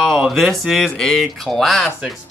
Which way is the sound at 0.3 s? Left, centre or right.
Centre.